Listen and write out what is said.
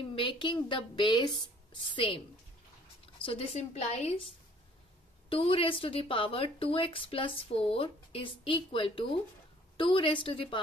Making the base same. So this implies 2 raised to the power 2x plus 4 is equal to 2 raised to the power.